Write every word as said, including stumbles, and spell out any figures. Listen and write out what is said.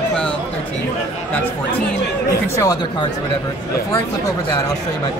twelve, thirteen, that's fourteen. You can show other cards or whatever. Before I flip over that, I'll show you my